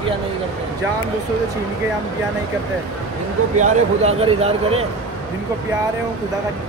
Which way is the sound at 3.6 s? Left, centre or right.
Right.